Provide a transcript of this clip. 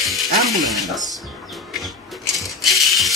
Ambulance.